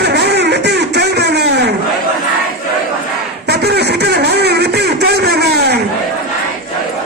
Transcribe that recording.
ରାଜନୀତି ଚଳିବ ନାହିଁ। ପାପିର ସିଟିରେ ରାଜନୀତି ଚଳିବ ନାହିଁ।